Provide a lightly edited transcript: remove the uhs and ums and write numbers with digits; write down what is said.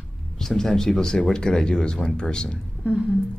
Sometimes people say, what could I do as one person?